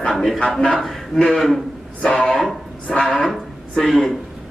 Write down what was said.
ฝั่งนี้ครับนับ 1 2 3 4